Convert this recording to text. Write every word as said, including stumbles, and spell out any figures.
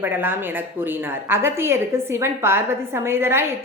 வழிபடலாம் என கூறினார். அகத்தியருக்கு சிவன் பார்வதி சமேதராய்.